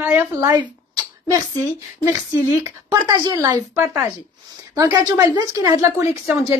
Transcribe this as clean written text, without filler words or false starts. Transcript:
معايا في ال live. Merci, merci ليك. Partagez ال live، partagez. Donc هانتوما البنات، كاينه هاد la collection ديال.